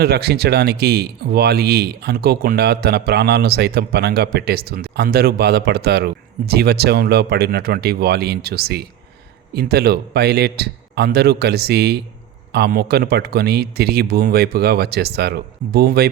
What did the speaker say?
రక్షించడానికి వాలియి అనుకోకుండా తన ప్రాణాలను సైతం పణంగా పెట్టేస్తుంది. అందరూ బాధపడతారు జీవోత్సవంలో పడినటువంటి వాలియిని చూసి. ఇంతలో పైలట్ అందరూ కలిసి ఆ మొక్కను పట్టుకొని తిరిగి భూమి వైపుగా వచ్చేస్తారు. భూమి వైపు.